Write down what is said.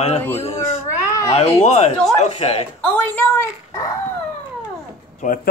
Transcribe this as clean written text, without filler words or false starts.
I know who it is. You were right. I was. Dorothy. Okay. Oh, I know it. Ah. So I felt.